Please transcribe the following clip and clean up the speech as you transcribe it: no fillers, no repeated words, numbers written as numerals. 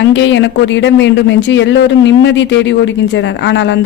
அங்கே எனக்கு ஒரு இடம் வேண்டும் என்று எல்லோரும் நிம்மதி தேடி ஓடுகின்றனர். ஆனால் அந்த